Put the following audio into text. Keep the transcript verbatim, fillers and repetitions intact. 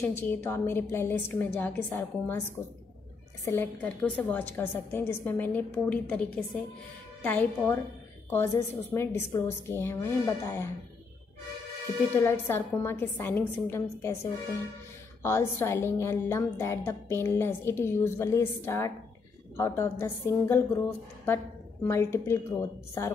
चाहिए तो आप मेरे प्लेलिस्ट में जाके सार्कोमास को सिलेक्ट करके उसे वॉच कर सकते हैं, जिसमें मैंने पूरी तरीके से टाइप और कॉजेस उसमें डिस्क्लोज़ किए हैं, वहीं बताया है। एपिथेलॉइड सार्कोमा के साइनिंग सिम्टम्स कैसे होते हैं? All swelling and lump that the painless, it usually start out of the single growth but multiple growth.